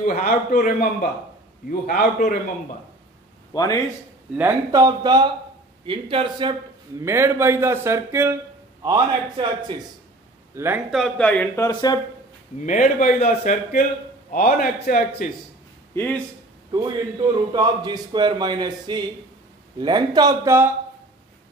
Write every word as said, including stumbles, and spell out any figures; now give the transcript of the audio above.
You have to remember. You have to remember. One is length of the intercept made by the circle on x-axis. Length of the intercept made by the circle on x-axis is two into root of g square minus c. Length of the